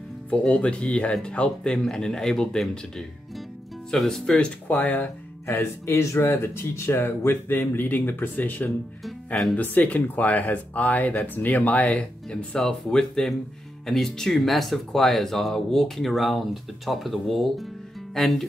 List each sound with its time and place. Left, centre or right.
0.4 s speech: left; by 4.4 s centre
4.4 s speech: left
5.5 s speech: left
6.2 s speech: left
12.5 s speech: centre